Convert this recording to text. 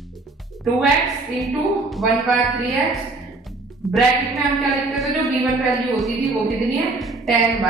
2x into 1/3x, bracket में हम क्या लिखते थे, जो गिवन वैल्यू होती थी वो कितनी है 10।